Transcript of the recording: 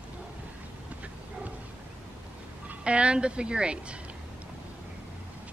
And the figure eight.